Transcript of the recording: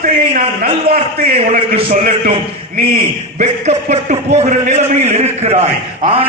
நான் நல்வார்த்தையை உனக்கு சொல்லட்டும். நீ வெட்கப்பட்டு போகிற நிலைமையில் இருக்கிறாய்.